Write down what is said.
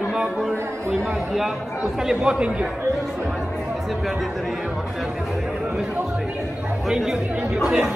Dimapur, Kohima गया, उसके लिए बहुत thank you. ऐसे प्यार देते रहिए और प्यार देते रहिए, हमेशा खुश रहिए। Thank you, thank you, thank you.